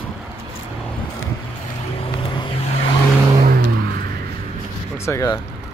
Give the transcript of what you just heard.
Looks like a